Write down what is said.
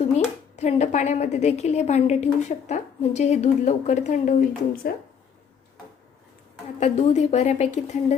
तुम्ही थंड पाण्यामध्ये देखील हे भांडं ठेवू शकता, म्हणजे हे दूध लवकर थंड होईल तुमचं. आता दूध हे बऱ्यापैकी थंड.